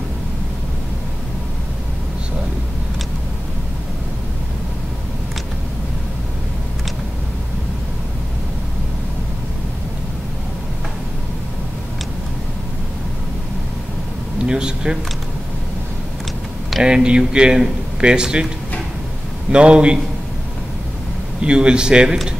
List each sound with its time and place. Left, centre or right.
14.4 s a sound: centre
16.8 s a man's voice: centre
19.5 s a man's voice: right
21.4 s a man's voice: centre